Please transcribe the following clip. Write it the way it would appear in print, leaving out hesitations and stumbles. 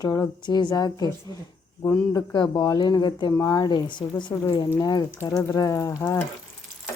ಒಳಗೆ ಚೀಸ್ ಹಾಕಿ ಗುಂಡಕ್ಕೆ ಬಾಲಿನ ಗತೆ ಮಾಡಿ ಸುಡು ಸುಡು ಎಣ್ಣೆಯಾಗ ಕರೆದ್ರೆ ಆಹಾ.